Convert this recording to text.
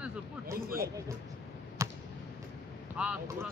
에서 볼 도는 걸 지키세요. 다 돌아.